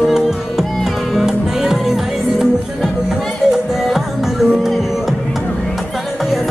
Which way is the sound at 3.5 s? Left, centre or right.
Centre.